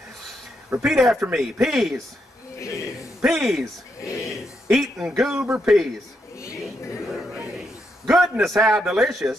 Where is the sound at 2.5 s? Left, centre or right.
Left.